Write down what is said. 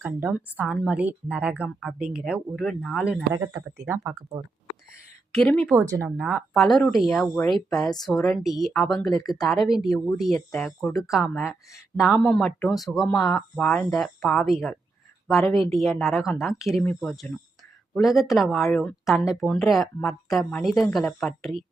கண்டம், சான்மலி நரகம் அப்படிங்கிற ஒரு 4 நரகத்தை பற்றி தான் பார்க்க போகிறோம். கிருமி போஜனம்னா பலருடைய உழைப்பை சுரண்டி அவங்களுக்கு தர வேண்டிய ஊதியத்தை கொடுக்காம நாம மட்டும் சுகமாக வாழ்ந்த பாவிகள் வரவேண்டிய நரகம்தான் கிருமி போஜனம். உலகத்தில் வாழும் தன்னை போன்ற மற்ற மனிதங்களை பற்றி.